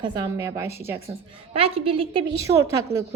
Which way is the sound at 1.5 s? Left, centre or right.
Right.